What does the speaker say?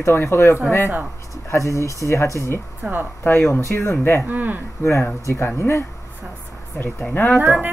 当に程よくね、そう 8時、7時、8時、そう。太陽も沈んで、ぐらいの時間にね、そうそう。やりたいなと。なんで。